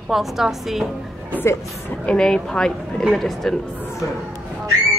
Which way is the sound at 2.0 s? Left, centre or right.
Centre.